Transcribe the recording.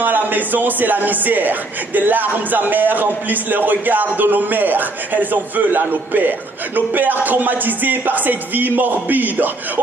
À la maison, c'est la misère. Des larmes amères remplissent les regards de nos mères. Elles en veulent à nos pères. Nos pères traumatisés par cette vie morbide.